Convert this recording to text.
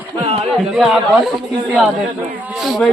આ બસ ખીસી આ. ભાઈ.